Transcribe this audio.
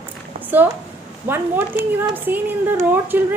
So one more thing you have seen in the road, children.